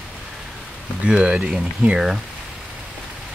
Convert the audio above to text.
good in here.